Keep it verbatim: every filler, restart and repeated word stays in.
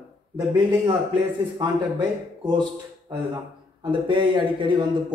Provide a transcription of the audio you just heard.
The building or place is haunted by ghost. அதுதான் அந்த பேய் அடிக்கடி வந்து.